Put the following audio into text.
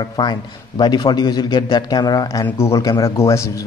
Fine. By default you guys will get that camera and Google Camera Go as